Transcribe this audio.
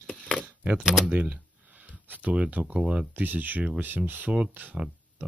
Эта модель стоит около 1800, от